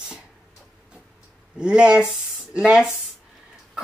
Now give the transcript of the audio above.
Less.